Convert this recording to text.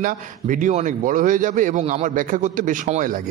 না, ভিডিও অনেক বড় হয়ে যাবে এবং আমার ব্যাখ্যা করতে বেশ সময় লাগে।